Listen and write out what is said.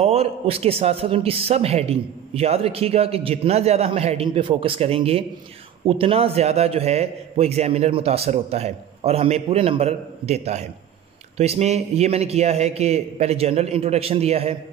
और उसके साथ साथ उनकी सब हेडिंग याद रखिएगा कि जितना ज़्यादा हम हेडिंग पे फोकस करेंगे उतना ज़्यादा जो है वो एग्जामिनर मुतासर होता है और हमें पूरे नंबर देता है। तो इसमें ये मैंने किया है कि पहले जनरल इंट्रोडक्शन दिया है।